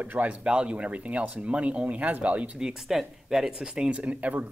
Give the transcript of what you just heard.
Drives value and everything else, and money only has value to the extent that it sustains an ever